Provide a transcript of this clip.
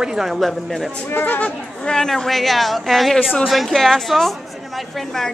Already done 11 minutes. We're on our way out. And here's Susan Castle. Susan and my friend Margie.